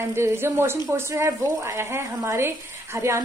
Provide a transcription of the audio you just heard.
And जो motion poster है वो आया है हमारे हरियाणा।